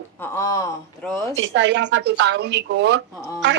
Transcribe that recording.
Oh, terus? Visa yang satu tahun iku. Kan.